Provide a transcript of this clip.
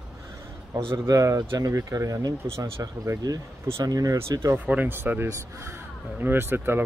Hozirda Janubiy Koreyaning Pusan shahridagi Pusan University of Foreign Studies universitet.